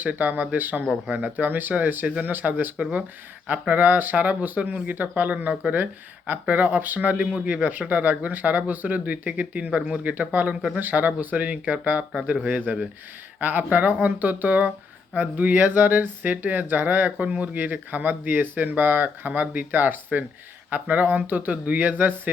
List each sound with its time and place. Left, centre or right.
0.0 s speech: right